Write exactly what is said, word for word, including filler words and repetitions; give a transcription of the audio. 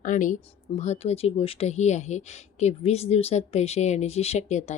आणि महत्त्वाची गोष्ट ही आहे की वीस दिवसात पैसे येण्याची शक्यता.